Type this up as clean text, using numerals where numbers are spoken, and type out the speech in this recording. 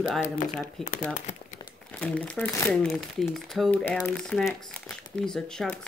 Items I picked up, and the first thing is these Toad Alley snacks. These are Chux.